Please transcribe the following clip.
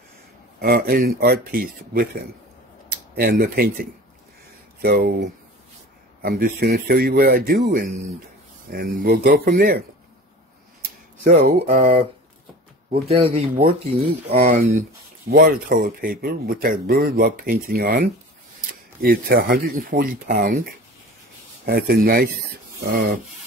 an art piece with him and the painting. So I'm just going to show you what I do, and we'll go from there. So we're going to be working on watercolor paper, which I really love painting on. It's 140 pounds. Has a nice